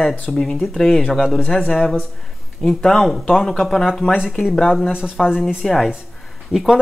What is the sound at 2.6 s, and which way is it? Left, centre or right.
Speech, centre.